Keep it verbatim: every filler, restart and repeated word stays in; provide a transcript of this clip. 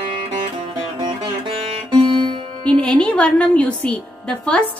In any Varnam you see, the first